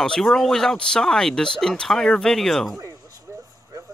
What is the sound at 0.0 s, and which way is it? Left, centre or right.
Speech, centre.